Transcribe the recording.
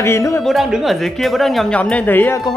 Vì lúc bố đang đứng ở dưới kia, bố đang nhòm nhòm lên thấy cô.